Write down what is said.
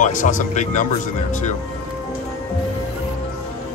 I saw some big numbers in there too.